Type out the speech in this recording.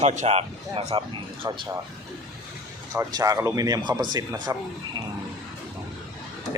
ข้าวฉากนะครับข้าวฉากอลูมิเนียมคอมโพสิตนะครับ